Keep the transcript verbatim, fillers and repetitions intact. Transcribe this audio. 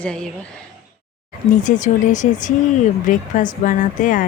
যাই এবার। নিচে চলে এসেছি ব্রেকফাস্ট বানাতে। আর।